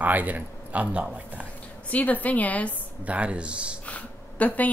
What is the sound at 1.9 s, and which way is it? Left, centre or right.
Speech, left.